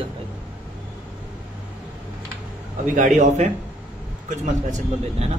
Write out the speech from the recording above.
अभी गाड़ी ऑफ है, कुछ मत मैसेज मत भेजना है ना।